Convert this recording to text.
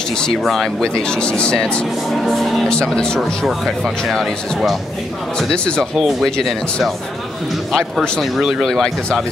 HTC Rhyme with HTC Sense. There's some of the sort of shortcut functionalities as well. So this is a whole widget in itself. I personally really, really like this. Obviously,